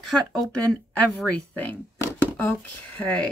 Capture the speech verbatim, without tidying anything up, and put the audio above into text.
Cut open everything. Okay.